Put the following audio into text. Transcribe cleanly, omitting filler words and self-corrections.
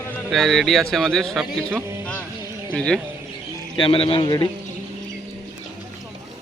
প্রায় রেডি আছে আমাদের সব কিছু। এই যে ক্যামেরাম্যান রেডি।